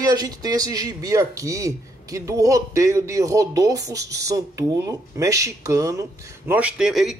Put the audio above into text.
E a gente tem esse gibi aqui, que do roteiro de Rodolfo Santullo, mexicano, nós temos, ele